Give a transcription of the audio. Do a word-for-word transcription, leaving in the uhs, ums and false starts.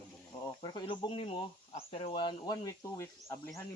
Oo, pero kung ilubong nimo after one one week, two weeks, ablihan.